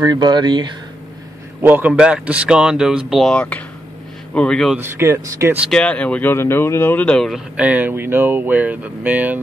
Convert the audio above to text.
Everybody, welcome back to Scondo's block, where we go to skit, skit, scat, and we go to no to no to no, and we know where the man